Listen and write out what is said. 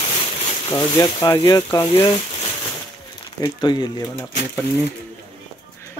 कहाँ गया कहाँ गया कहाँ गया? एक तो ये लिया मैंने अपनी पन्नी।